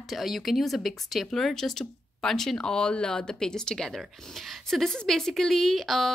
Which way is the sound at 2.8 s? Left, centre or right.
Left.